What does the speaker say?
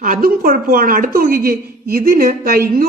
അതും കുഴപ്പമാണ്. അടുത്ത് നോക്കിക്കേ, ഇതിന് ഇങ്ങോട്ട്.